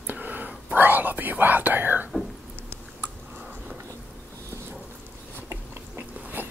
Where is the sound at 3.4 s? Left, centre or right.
Right.